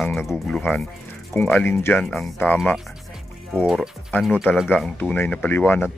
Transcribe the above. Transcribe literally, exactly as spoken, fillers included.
Ang naguguluhan kung alin dyan ang tama or ano talaga ang tunay na paliwanag.